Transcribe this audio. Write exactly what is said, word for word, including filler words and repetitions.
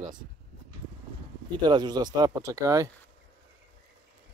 Teraz. I teraz już zostaw, poczekaj.